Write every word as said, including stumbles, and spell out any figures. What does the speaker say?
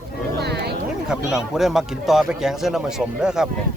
ครับพี่น้องผู้ได้มากินต่อไปแกงเส้นน้ำมันสมเด้อครับเนี่ย